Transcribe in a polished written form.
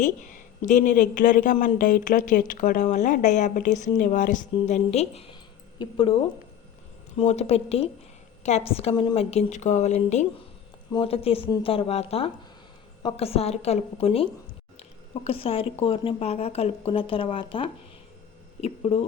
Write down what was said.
దీన్ని రెగ్యులర్గా మన డైట్లో చేర్చుకోవడం వల్ల డయాబెటీస్ని నివారిస్తుందండి. ఇప్పుడు మూత పెట్టి క్యాప్సికమ్ని మగ్గించుకోవాలండి. మూత తీసిన తర్వాత ఒకసారి కలుపుకుని, ఒకసారి కూరని బాగా కలుపుకున్న తర్వాత ఇప్పుడు.